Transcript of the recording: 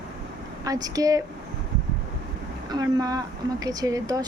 আজকে আমার মা আমাকে ছেড়ে 10